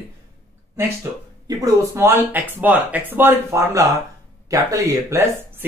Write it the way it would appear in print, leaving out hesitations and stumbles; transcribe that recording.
Next ఇప్పుడు small X bar, X bar formula capital A plus C.